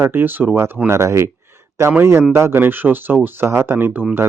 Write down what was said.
सुरुवात होणार आहे. त्यामुळे यंदा गणेशोत्सव उत्साहात आणि धुमधडाक्यात.